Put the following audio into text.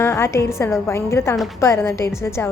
ആ ടൈൽസ് ഉണ്ടോ, ഭയങ്കര തണുപ്പായിരുന്നു ടൈൽസിൽ.